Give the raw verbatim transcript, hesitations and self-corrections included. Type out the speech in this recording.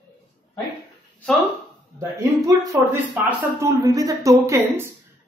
Right? So the input for this parser tool will be the tokens.